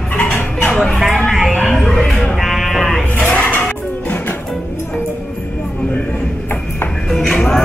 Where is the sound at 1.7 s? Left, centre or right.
Centre.